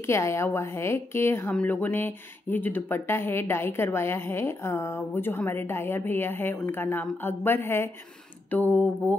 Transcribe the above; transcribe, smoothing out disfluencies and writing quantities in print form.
के आया हुआ है कि हम लोगों ने ये जो दुपट्टा है डाई करवाया है। वो जो हमारे डायर भैया है उनका नाम अकबर है, तो वो।